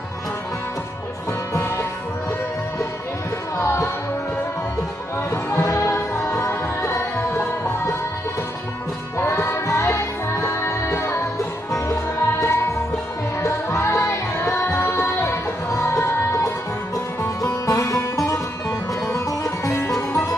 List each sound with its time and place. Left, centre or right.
3.5 s music: left
5.6 s music: left
5.9 s music: left
9.2 s music: left